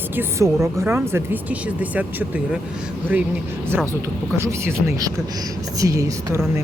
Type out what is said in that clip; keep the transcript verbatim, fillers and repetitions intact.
двісті сорок грам за двісті шістдесят чотири гривні. Зразу тут покажу всі знижки з цієї сторони.